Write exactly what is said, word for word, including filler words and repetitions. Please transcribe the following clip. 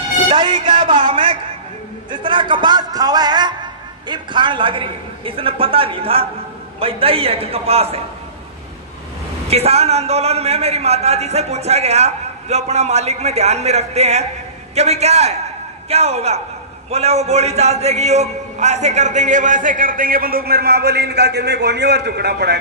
दही के भाव में जिस तरह कपास खावा है, इब खान लग रही है। इसने पता नहीं था भाई दही है कि कपास है। किसान आंदोलन में मेरी माताजी से पूछा गया, जो अपना मालिक में ध्यान में रखते हैं, कि भाई क्या है, क्या होगा? बोले वो गोली चाल देगी, वो ऐसे कर देंगे, वैसे कर देंगे बंदूक। मेरी माँ बोली इनका कि मैं गोली और झुकना पड़ेगा।